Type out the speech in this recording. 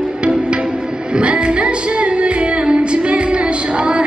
मैं न शर्म है मुझ में नशा।